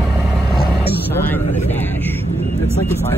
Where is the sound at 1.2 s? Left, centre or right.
Centre.